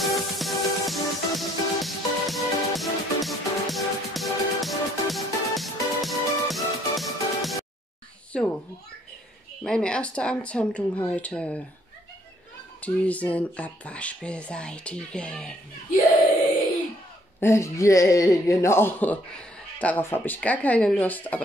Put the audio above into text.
So, meine erste Amtshandlung heute. Diesen Abwasch beseitigen. Yay! Yay, genau. Darauf habe ich gar keine Lust, aber